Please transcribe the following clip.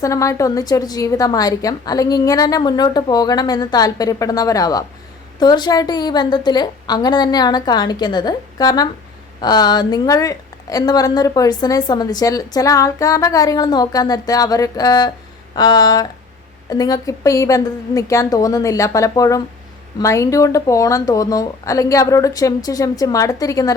പേഴ്സണുമായിട്ട് ഒന്നിച്ചൊരു ജീവിതമായിരിക്കാം, അല്ലെങ്കിൽ ഇങ്ങനെ തന്നെ മുന്നോട്ട് പോകണമെന്ന് താല്പര്യപ്പെടുന്നവരാവാം. തീർച്ചയായിട്ടും ഈ ബന്ധത്തിൽ അങ്ങനെ തന്നെയാണ് കാണിക്കുന്നത്. കാരണം നിങ്ങൾ എന്ന് പറയുന്ന ഒരു പേഴ്സണെ സംബന്ധിച്ച് ചില ആൾക്കാരുടെ കാര്യങ്ങൾ നോക്കാൻ നേരത്ത് അവർക്ക് നിങ്ങൾക്കിപ്പോൾ ഈ ബന്ധത്തിൽ നിൽക്കാൻ തോന്നുന്നില്ല, പലപ്പോഴും മൈൻഡ് കൊണ്ട് പോകണം തോന്നുന്നു, അല്ലെങ്കിൽ അവരോട് ക്ഷമിച്ച് ക്ഷമിച്ച് മടുത്തിരിക്കുന്ന.